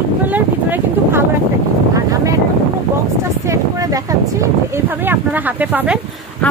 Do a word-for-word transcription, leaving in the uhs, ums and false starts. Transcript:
সিম্পলের ভিতরে কিন্তু ভালো একটা গিফট। আর আমি একদম পুরো বক্সটা সেট করে দেখাচ্ছি যে এইভাবেই আপনারা হাতে পাবেন।